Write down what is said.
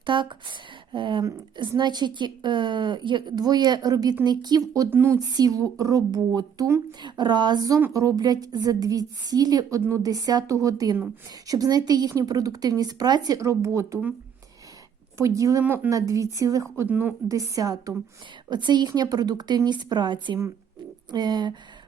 Так, значить, двоє робітників одну цілу роботу разом роблять за 2,1 годину. Щоб знайти їхню продуктивність праці, роботу поділимо на 2,1. Оце їхня продуктивність праці.